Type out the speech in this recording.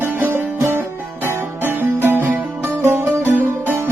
(no speech)